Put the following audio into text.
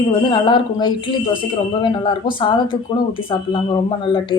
இது வந்து நல்லாயிருக்குங்க. இட்லி தோசைக்கு ரொம்பவே நல்லாயிருக்கும். சாதத்துக்கு கூட ஊற்றி சாப்பிட்லாங்க. ரொம்ப நல்லா.